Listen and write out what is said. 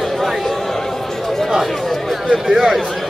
Reais.